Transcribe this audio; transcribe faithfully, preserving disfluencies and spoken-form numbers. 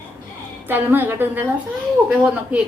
แต่ละมื้อก็ตื่นแต่เช้าไปโหดมักพริก